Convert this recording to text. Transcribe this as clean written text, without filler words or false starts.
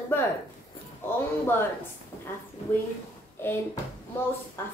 Bird. All birds have wings and most of